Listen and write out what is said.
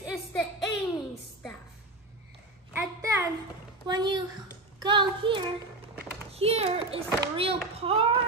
Is the aiming stuff. And then when you go here, here is the real part.